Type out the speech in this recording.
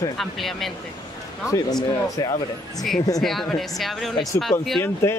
Ampliamente, ¿no? Sí, donde se abre. Sí, se abre un El espacio. Subconsciente.